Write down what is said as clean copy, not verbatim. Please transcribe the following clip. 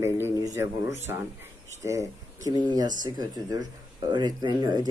Tembelliğini yüze vurursan, işte kiminin yazısı kötüdür, öğretmenin.